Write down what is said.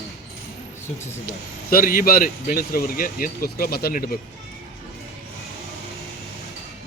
ಸೂಚಿಸಿದ್ದಾರೆ. ಸರ್, ಈ ಬಾರಿ ಬೆಂಗಳೂರವರಿಗೆ ಏತಕ್ಕೋಸ್ಕರ ಮತ ನೀಡಬೇಕು?